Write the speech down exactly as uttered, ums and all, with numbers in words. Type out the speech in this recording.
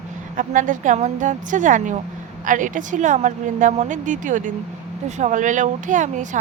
আপনাদের কেমন যাচ্ছে জানিও। আর এটা ছিল আমার বৃন্দাবনের দ্বিতীয় দিন। তো সকালবেলা উঠে আমি।